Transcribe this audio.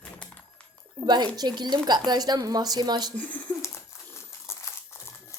Ben çekildim kadrajdan, maskemi açtım.